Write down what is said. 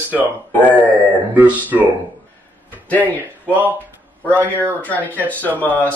Him. Oh, missed him. Dang it. Well, we're out here, we're trying to catch some